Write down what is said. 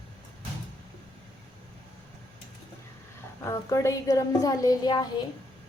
कढई गरम झालेली आहे.